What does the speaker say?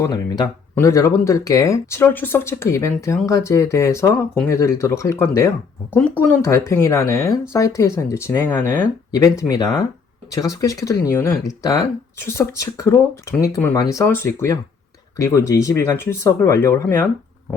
남입니다. 오늘 여러분들께 7월 출석 체크 이벤트 한 가지에 대해서 공유해드리도록 할 건데요. 꿈꾸는 달팽이라는 사이트에서 이제 진행하는 이벤트입니다. 제가 소개시켜드린 이유는 일단 출석 체크로 적립금을 많이 쌓을 수 있고요. 그리고 이제 20일간 출석을 완료를 하면